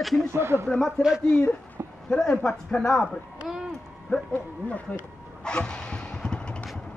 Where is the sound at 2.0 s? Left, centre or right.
Centre.